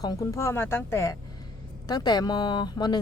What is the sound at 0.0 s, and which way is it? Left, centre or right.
Speech, centre.